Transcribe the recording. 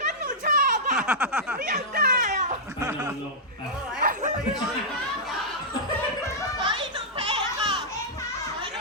หนูชอบอ่ะไม่อยากได้อ่ะ ไปนอนลงไป ขออีกหนึ่งเพลงค่ะ